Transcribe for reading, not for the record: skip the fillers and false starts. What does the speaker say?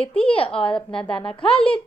लेती है और अपना दाना खा लेती।